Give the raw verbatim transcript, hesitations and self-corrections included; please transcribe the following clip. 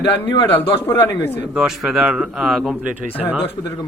এটা new adult, দশ পর রানিং হয়েছে। দশ ফেদার কমপ্লিট হয়েছে না? হ্যাঁ, দশ ফেদার।